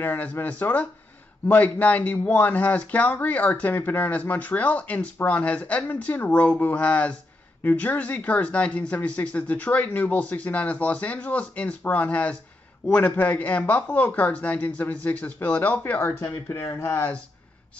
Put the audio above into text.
Panarin has Minnesota. Mike 91 has Calgary. Artemi Panarin has Montreal. Inspiron has Edmonton. Robu has New Jersey. Cards 1976 has Detroit. Newbull 69 has Los Angeles. Inspiron has Winnipeg and Buffalo. Cards 1976 has Philadelphia. Artemi Panarin has